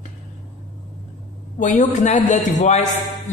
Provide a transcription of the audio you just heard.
When you connect the device,